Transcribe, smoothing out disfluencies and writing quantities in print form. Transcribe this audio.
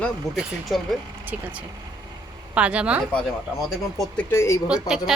Boutiques চলবে। ঠিক আছে। পাজামা, পাজামাটা আমাদের প্রত্যেকটা এইভাবে। প্রত্যেকটা।